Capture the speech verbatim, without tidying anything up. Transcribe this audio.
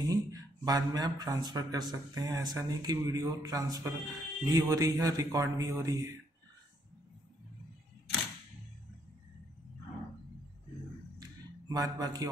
ही बाद में आप ट्रांसफ़र कर सकते हैं। ऐसा नहीं कि वीडियो ट्रांसफ़र भी हो रही है और रिकॉर्ड भी हो रही है। बाद बाकी।